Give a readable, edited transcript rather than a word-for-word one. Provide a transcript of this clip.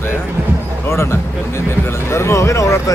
ನೋಡೋಣ ಮುಂದಿನ ದಿನಗಳಲ್ಲಿ. ಧರ್ಮವಾಗಿ ನಾವು ಓಡಾಡ್ತಾ.